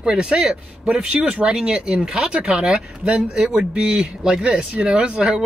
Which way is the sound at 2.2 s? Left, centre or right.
Right.